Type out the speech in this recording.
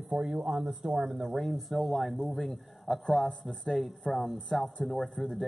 For you on the storm and the rain snow line moving across the state from south to north through the day.